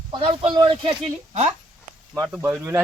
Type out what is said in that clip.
પગાર ઉપર લોન ખેંચેલી. હા. મારે તો બૈરું ના.